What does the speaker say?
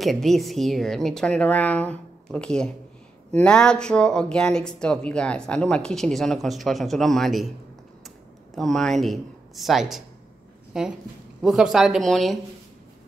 Look at this here. Let me turn it around. Look here. Natural organic stuff, you guys. I know my kitchen is under construction, so don't mind it. Don't mind it. Sight. Okay? Woke up Saturday morning.